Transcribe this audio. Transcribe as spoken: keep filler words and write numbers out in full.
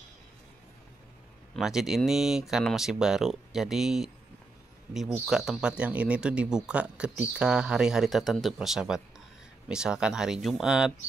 Masjid ini karena masih baru, jadi dibuka tempat yang ini tuh dibuka ketika hari-hari tertentu, persahabat. Misalkan hari Jumat.